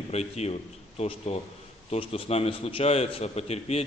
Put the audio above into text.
Пройти вот то, что с нами случается, потерпеть.